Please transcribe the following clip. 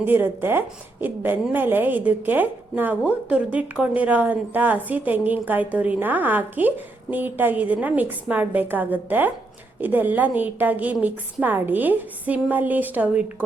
ಬೆಂದಿರುತ್ತೆ. ಇದು ಬೆಂದಮೇಲೆ ಇದಕ್ಕೆ ನಾವು ತುರಿದಿಟ್ಕೊಂಡಿರೋ ಅಂಥ ಹಸಿ ತೆಂಗಿನಕಾಯಿ ತುರಿನ ಹಾಕಿ ನೀಟಾಗಿ ಇದನ್ನು ಮಿಕ್ಸ್ ಮಾಡಬೇಕಾಗುತ್ತೆ. ಇದೆಲ್ಲ ನೀಟಾಗಿ ಮಿಕ್ಸ್ ಮಾಡಿ ಸಿಮ್ಮಲ್ಲಿ ಸ್ಟವ್ ಇಟ್ಕೊಂಡು.